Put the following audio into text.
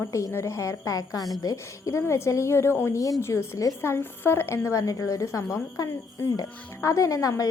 ചെയ്യുന്ന ഒരു ഹെയർ പാക്കാണിത്. ഇതെന്ന് വെച്ചാൽ ഈ ഒരു ഒനിയൻ ജ്യൂസിൽ സൾഫർ എന്ന് പറഞ്ഞിട്ടുള്ളൊരു സംഭവം ഉണ്ട്. അത് തന്നെ.